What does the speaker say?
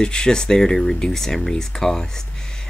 It's just there to reduce Emry's cost.